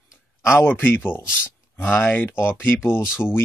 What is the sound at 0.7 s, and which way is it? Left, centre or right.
Speech, left.